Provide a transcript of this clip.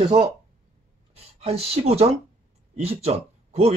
한 15전? 20전 그.